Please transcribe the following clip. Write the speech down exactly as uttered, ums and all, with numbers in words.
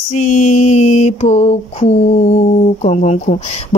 Poku Konkonko.